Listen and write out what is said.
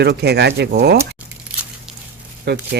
이렇게 해가지고 이렇게.